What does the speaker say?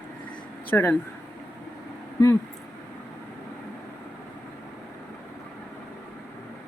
చూడండి.